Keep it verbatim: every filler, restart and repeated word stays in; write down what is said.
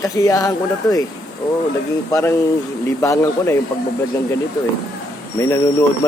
Kasiyahan ko na to eh. Oo, naging parang libangan ko na yung pagbablog ng ganito eh. May nanonood man.